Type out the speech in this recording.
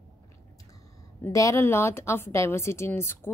There are a lot of diversity in school.